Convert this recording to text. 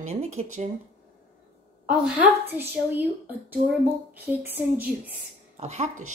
I'm in the kitchen. I'll have to show you adorable cakes and juice. I'll have to.